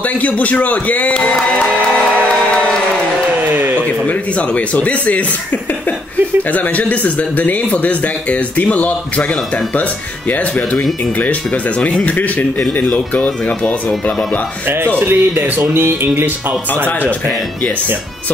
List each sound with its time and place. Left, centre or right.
0.2 s speech: left
3.5 s a sound: right
4.1 s speech: left
6.5 s speech: left
11.1 s speech: left
15.0 s speech: right